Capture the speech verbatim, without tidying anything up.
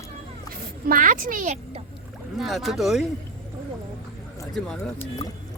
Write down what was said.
মাছ নেই একটা। আছে তো, ওই আছে, মাছ আছে।